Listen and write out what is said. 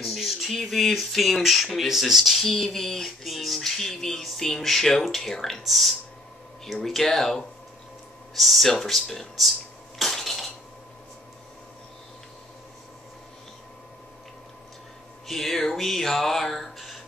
TV theme. This is TV theme show, Terrence. Here we go. Silver Spoons. Here we are.